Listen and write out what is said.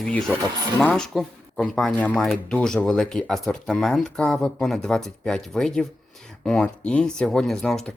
Свіжу обсмажку. Компанія має дуже великий асортимент кави, понад 25 видів. От, і сьогодні знову ж таки.